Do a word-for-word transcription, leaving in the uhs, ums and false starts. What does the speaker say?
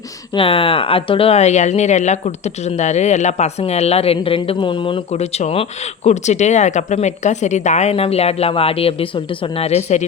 அதோட இளநீர் எல்லாம் கொடுத்துட்டு இருந்தார். எல்லா பசங்க எல்லாம் ரெண்டு ரெண்டு மூணு மூணு குடித்தோம். குடிச்சிட்டு அதுக்கப்புறமேட்டுக்கா சரி தாயனா விளையாடலாம் வாடி அப்படின்னு சொல்லிட்டு சொன்னார். சரி.